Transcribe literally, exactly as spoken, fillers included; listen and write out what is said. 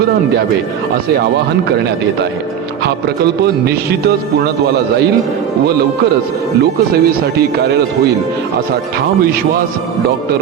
योगदान द्यावे असे आवाहन करण्यात येत आहे. हा प्रकल्प निश्चितच पूर्णत्वाला जाईल व लवकरच लोकसेवेसाठी कार्यरत होईल असा ठाम विश्वास डॉक्टर.